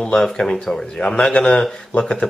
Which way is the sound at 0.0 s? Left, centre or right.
Centre.